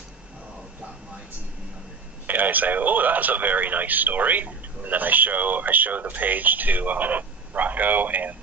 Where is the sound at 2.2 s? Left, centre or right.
Right.